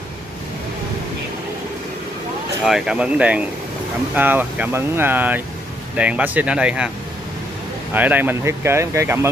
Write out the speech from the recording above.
Rồi cảm ứng đèn, cảm ứng đèn passing ở đây ha. Ở đây mình thiết kế một cái cảm ứng.